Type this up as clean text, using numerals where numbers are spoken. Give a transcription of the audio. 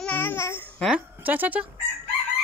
হ্যাঁ, চা চা চা।